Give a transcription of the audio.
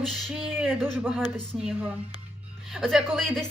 Ще дуже багато снігу. Оце коли йде.